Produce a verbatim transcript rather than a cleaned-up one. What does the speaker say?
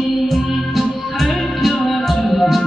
살펴주.